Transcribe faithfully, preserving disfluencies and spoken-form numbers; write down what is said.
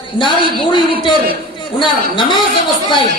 নারী বুড়ি উটের উনার নামাজ অবস্থায়।